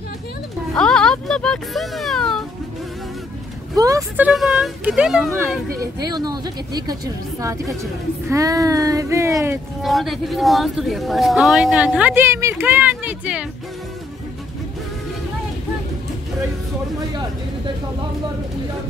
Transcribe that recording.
Aa abla baksana. Boğaz turu var. Gidelim mi? Ama Efe ne olacak? Efe'yi kaçırırız. Saati kaçırırız. Ha evet. Sonra da Efe bizi boğaz turu yapar. Aynen. Hadi Emir kay anneciğim. Arayıp sormaya, geride kalanları uyar.